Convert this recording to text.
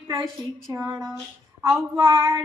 प्रशिक्षण. आव्हान.